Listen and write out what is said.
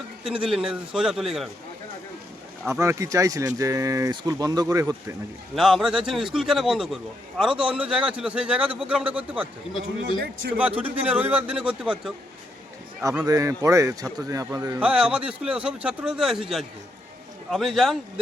তিনি দিলেন না, সোজা চলে গেলেন। আপনারা কি চাইছিলেন যে স্কুল বন্ধ করে হতে নাকি? না, আমরা চাইছিলাম স্কুল কেন বন্ধ করবো, আরও তো অন্য জায়গা ছিল, সেই জায়গাতে প্রোগ্রামটা করতে পারতো, বা ছুটির দিনে রবিবার দিনে করতে পারতো। আপনাদের পড়ে ছাত্র যে আপনাদের? হ্যাঁ, আমাদের স্কুলে সব ছাত্ররা তো এসেছে আজকে, আপনি যান।